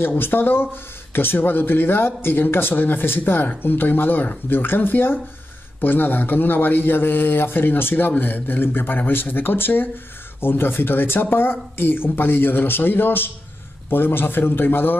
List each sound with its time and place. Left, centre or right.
0.2 s speech: left